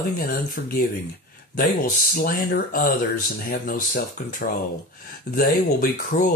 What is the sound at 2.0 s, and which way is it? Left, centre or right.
Speech, left.